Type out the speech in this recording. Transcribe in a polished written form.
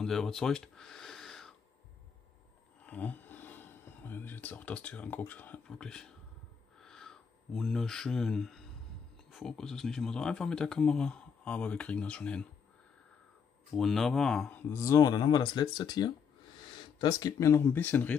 Sehr überzeugt. Ja, wenn sich jetzt auch das Tier anguckt, wirklich wunderschön. Fokus ist nicht immer so einfach mit der Kamera, aber wir kriegen das schon hin. Wunderbar. So, dann haben wir das letzte Tier. Das gibt mir noch ein bisschen